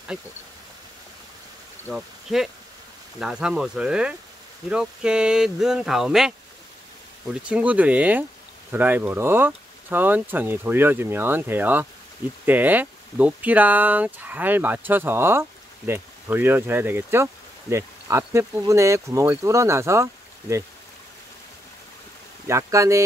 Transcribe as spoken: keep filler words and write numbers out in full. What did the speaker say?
아이고, 이렇게 나사못을 이렇게 넣은 다음에 우리 친구들이 드라이버로 천천히 돌려주면 돼요. 이때 높이랑 잘 맞춰서 네, 돌려줘야 되겠죠? 네, 앞에 부분에 구멍을 뚫어놔서 네, 약간의